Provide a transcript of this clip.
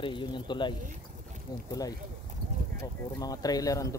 Yun yung tulay. Yung tulay. Oh, puro mga trailer ang